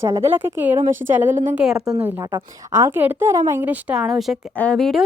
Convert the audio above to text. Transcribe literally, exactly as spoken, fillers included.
ചിലതിലൊക്കെ കയറും, പക്ഷെ ചിലതിലൊന്നും കയറത്തൊന്നുമില്ല കേട്ടോ. ആൾക്ക് എടുത്തു തരാൻ ഭയങ്കര ഇഷ്ടമാണ്, പക്ഷേ വീഡിയോ.